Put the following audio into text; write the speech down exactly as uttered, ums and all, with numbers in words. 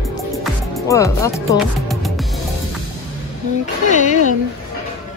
Whoa, that's cool. Okay, and